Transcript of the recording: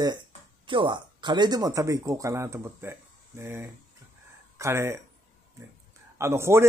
今日はカレーでも食べ行こうかなと思って、ね、カレー。ね、ほうれ